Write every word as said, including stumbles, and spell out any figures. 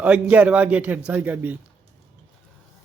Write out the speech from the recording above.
અગિયાર વાગે ઠેઠ જાગ્યા બે.